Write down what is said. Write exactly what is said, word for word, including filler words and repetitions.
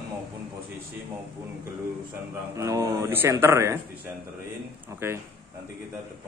Maupun posisi maupun kelurusan rangkanya. Oh, di center ya? Di senterin. Oke. Nanti kita depan.